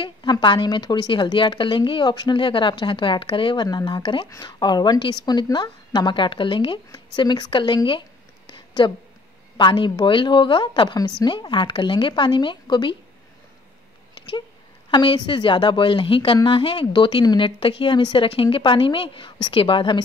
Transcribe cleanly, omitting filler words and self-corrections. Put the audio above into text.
हम पानी में थोड़ी सी हल्दी ऐड कर लेंगे, ये ऑप्शनल है, अगर आप चाहें तो ऐड करें वरना ना करें। और 1 टीस्पून इतना नमक ऐड कर लेंगे। इसे मिक्स कर लेंगे। जब पानी बॉईल होगा तब हम इसमें ऐड कर लेंगे पानी में गोभी। ठीक है, हमें इसे ज़्यादा बॉईल नहीं करना है, 2-3 मिनट तक ही हम इसे रखेंगे पानी में। उसके बाद हम